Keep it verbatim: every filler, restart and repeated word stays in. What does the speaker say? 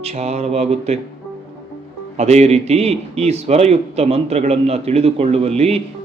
ಉಚ್ಚಾರವಾಗುತ್ತೆ. ಅದೇ ರೀತಿ ಈ ಸ್ವರಯುಕ್ತ ಮಂತ್ರಗಳನ್ನು ತಿಳಿದುಕೊಳ್ಳುವಲ್ಲಿ.